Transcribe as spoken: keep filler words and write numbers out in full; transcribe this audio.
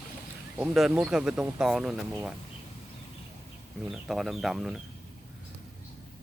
ผมเดินมุดเข้าไปตรงตอนู่นนะเมื่อวาน นู่นนะตอดำๆนู่นนะ